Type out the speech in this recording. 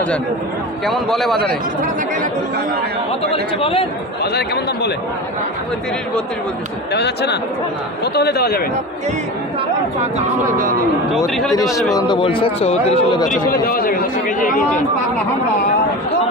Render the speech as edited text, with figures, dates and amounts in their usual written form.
হাজার। কেমন বলে বাজারে? কত বলেছে বলেন? বাজারে কেমন দাম বলে? 30 32 বলতেছে। দেওয়া যাচ্ছে না। কত হলে দেওয়া যাবে? 34 হলে দেওয়া যাবে। 32 পর্যন্ত বলছে, 34 হলে বেচা। 34 হলে দেওয়া যাবে। দর্শক, এই যে এই গরুটা।